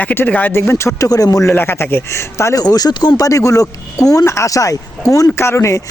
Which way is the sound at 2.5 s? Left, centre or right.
Left.